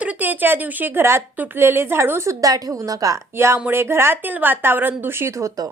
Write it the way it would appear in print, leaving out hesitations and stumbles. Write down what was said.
तृतीयेच्या दिवशी घरात तुटलेले झाडू सुद्धा ठेवू नका, यामुळे घरातील वातावरण दूषित होतं.